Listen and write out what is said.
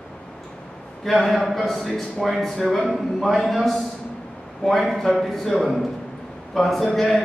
क्या है आपका 6.7 माइनस 0.37, तो आंसर क्या है?